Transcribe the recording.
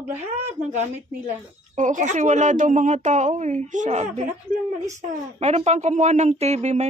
Lahat ng gamit nila. Oo, kasi wala daw mga tao eh. Sabi. Wala, kaya ako lang mag-isa. Mayroon pang kumuha ng TV. May